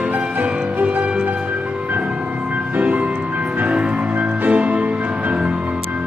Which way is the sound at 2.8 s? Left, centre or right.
Right.